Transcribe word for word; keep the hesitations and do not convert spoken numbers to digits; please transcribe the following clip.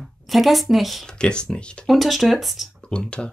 Vergesst nicht. Vergesst nicht. Unterstützt. Unter.